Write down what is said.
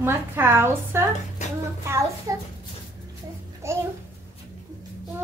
Uma calça. Uma calça. Tem.